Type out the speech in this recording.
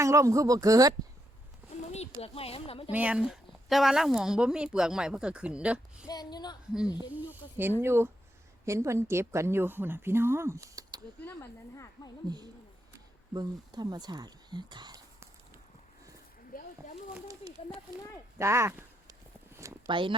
างร่มคือบ่เกิด มันบ่มีเปลือกไม้นำล่ะมันจะ แม่นแต่ว่าลางหม่องบ่มีเปลือกไม้เพิ่นก็ขึ้นเด้อ แม่นอยู่เนาะ อืม เห็นอยู่ก็ เห็นอยู่ เห็นเพิ่นเก็บกันอยู่พู้นน่ะพี่น้อง เกิดอยู่นำมันนั้นหากไม้นำดินเท่านั้น เบิ่งธรรมชาติบรรยากาศ เดี๋ยวจะมาเบิ่งทางพี่กันนะคุณนาย จ้า ไปนะ